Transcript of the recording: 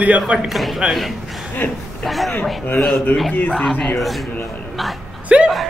Día para casa. Bueno, Duki sí siguió sin una mano. ¿Sí?